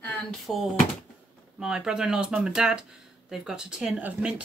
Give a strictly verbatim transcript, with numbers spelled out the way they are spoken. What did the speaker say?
And for my brother-in-law's mum and dad, they've got a tin of mint.